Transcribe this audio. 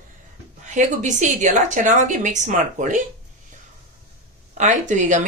ಹೇಗೂ ಬಿಸಿ ಇದೆಯಲ್ಲ, ಚೆನ್ನಾಗಿ ಮಿಕ್ಸ್ ಮಾಡ್ಕೊಳ್ಳಿ. ಆಯ್ತು, ಈಗ.